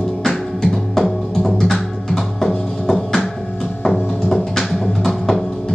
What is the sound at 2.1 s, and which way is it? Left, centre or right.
Music, centre.